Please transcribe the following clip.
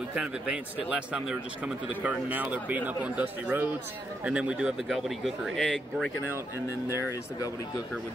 We've kind of advanced it. Last time they were just coming through the curtain. Now they're beating up on Dusty Rhodes. And then we do have the Gobbledy Gooker egg breaking out. And then there is the Gobbledy Gooker with